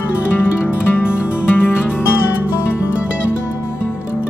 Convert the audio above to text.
(no speech)